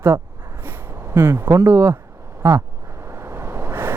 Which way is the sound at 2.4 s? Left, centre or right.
Right.